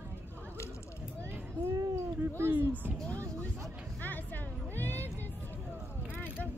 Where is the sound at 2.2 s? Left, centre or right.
Right.